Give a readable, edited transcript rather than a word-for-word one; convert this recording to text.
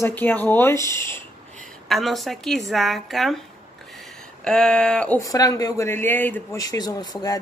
Aqui arroz, a nossa quizaca, o frango eu grelhei, depois fiz um refogado.